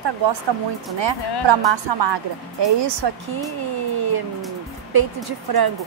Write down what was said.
Gosta muito, né? Para massa magra. É isso aqui e peito de frango.